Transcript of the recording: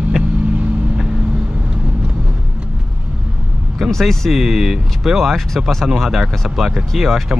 Porque eu não sei se... Tipo, eu acho que se eu passar num radar com essa placa aqui, eu acho que a